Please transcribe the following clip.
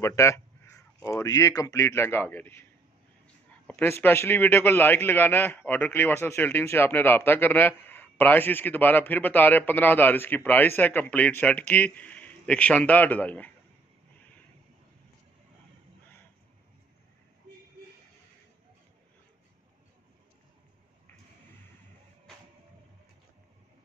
दुपट्टा है और ये कंप्लीट लहंगा आ गया जी। अपने स्पेशली वीडियो को लाइक लगाना है, ऑर्डर के लिए WhatsApp sale team से आपने राब्ता करना है। प्राइस इसकी दोबारा फिर बता रहे हैं 15,000 इसकी प्राइस है कंप्लीट सेट की। एक शानदार डिज़ाइन है।